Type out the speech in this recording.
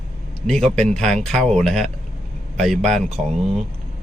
นี่ก็เป็นทางเข้านะฮะ ไปบ้านของ